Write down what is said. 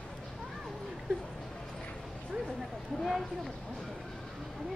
そういえばなんかふれあい広場とかあったよ。あれ。